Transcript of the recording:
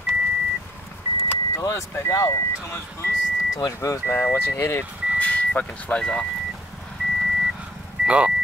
Todo despegado. Too much boost? Too much boost, man. Once you hit it, fucking flies off. Go.